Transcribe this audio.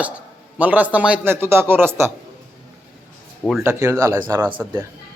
मला रस्ता माहित नाही, तू दाखव रस्ता. उलटा खेळ झालाय सारा सध्या.